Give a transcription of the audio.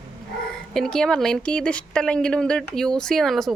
എനിക്ക് ഞാൻ പറഞ്ഞില്ല, എനിക്ക് ഇത് ഇഷ്ടമല്ലെങ്കിലും ഇത് യൂസ് ചെയ്യാൻ നല്ല സുഖം.